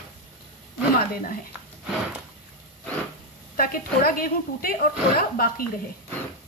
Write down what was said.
घुमा देना है ताकि थोड़ा गेहूं टूटे और थोड़ा बाकी रहे।